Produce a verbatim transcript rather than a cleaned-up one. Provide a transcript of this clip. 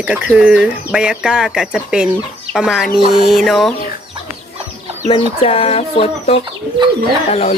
ก็คือบรรยากาศก็จะเป็นประมาณนี้เนาะ มันจะฝนตก ตลอด.